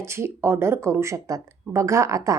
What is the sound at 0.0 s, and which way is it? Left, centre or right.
Speech, right.